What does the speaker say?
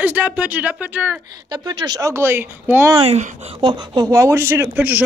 Is that picture? That picture's ugly. Why? Why would you say that picture's